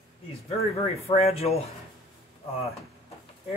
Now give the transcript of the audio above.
These very, very fragile.